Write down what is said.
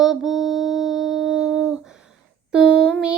প্রভু, তুমি।